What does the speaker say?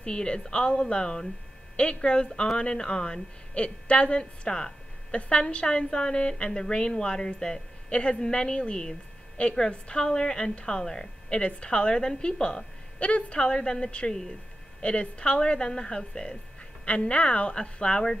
Seed is all alone. It grows on and on. It doesn't stop. The sun shines on it and the rain waters it. It has many leaves. It grows taller and taller. It is taller than people. It is taller than the trees. It is taller than the houses. And now a flower.